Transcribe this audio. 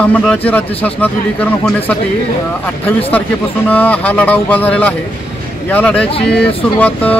महामंडळाचे राज्य शासनात विलीनीकरण होण्यासाठी 28 तारखेपासून हा लढा उभा झालेला आहे. या लढ्याची सुरुवात